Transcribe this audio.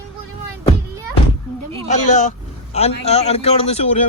അല്ല, അനക്ക് അവിടെ നിന്ന് ചോറ്.